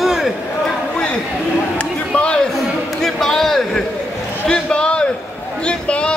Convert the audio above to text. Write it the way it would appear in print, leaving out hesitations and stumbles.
กินไป กินไป กินไป กินไป